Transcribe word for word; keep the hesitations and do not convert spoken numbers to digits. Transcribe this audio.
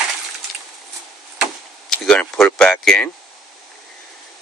You're gonna put it back in.